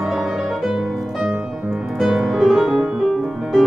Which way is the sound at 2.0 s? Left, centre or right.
Centre.